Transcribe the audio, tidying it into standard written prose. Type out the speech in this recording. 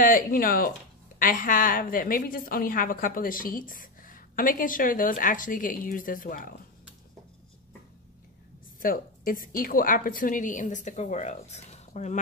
That, you know, I have that maybe just only have a couple of sheets, I'm making sure those actually get used as well. So it's equal opportunity in the sticker world, or in